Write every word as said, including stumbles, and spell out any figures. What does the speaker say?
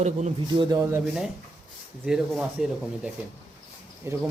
কোনো ভিডিও দেওয়া যাবে না, যেরকম আছে এরকমই দেখেন, এরকম।